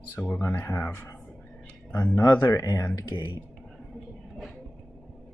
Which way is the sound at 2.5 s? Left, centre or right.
Left.